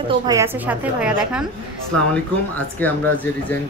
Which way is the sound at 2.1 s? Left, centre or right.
Centre.